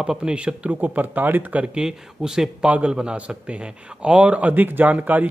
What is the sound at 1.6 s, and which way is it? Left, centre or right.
Speech, centre.